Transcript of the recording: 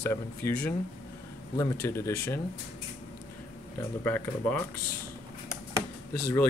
7 Fusion Limited Edition. Down the back of the box. This is really